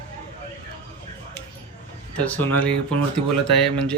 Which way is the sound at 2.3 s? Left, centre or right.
Centre.